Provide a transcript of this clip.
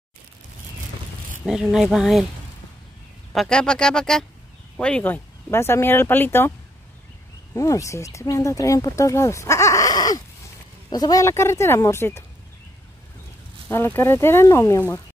Miren, ahí va él. Pa' acá, pa' acá, pa' acá. Where are you going? ¿Vas a mirar el palito? No, sí, este me anda trayendo por todos lados. ¡Ah, ah, ah! No se vaya a la carretera, amorcito. A la carretera no, mi amor.